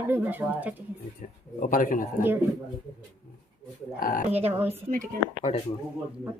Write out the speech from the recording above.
2 মাস হচ্ছে। আচ্ছা, অপারেশন আছে না? জি। আর নিয়ে যাওয়া হয়েছে। কয়টার সময়?